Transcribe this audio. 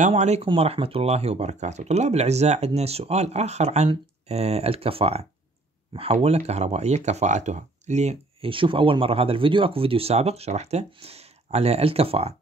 السلام عليكم ورحمة الله وبركاته. طلاب الأعزاء، عندنا سؤال آخر عن الكفاءة، محولة كهربائية كفاءتها. اللي يشوف أول مرة هذا الفيديو، أكو فيديو سابق شرحته على الكفاءة.